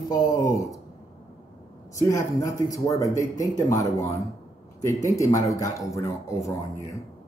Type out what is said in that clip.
Fold. So you have nothing to worry about. They think they might have won. They think they might have got over on you.